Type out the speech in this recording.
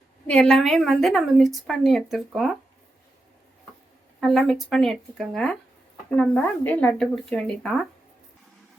இது எல்லாமே வந்து நம்ம மிக்ஸ் பண்ணி எடுத்துருக்கோம். நல்லா மிக்ஸ் பண்ணி எடுத்துக்கோங்க. நம்ம அப்படியே லட்டு பிடிக்க வேண்டியதுதான்.